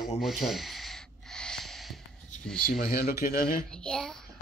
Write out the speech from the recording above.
One more time. Can you see my hand okay down here? Yeah.